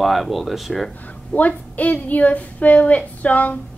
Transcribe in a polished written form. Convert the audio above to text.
Reliable this year. What is your favorite song?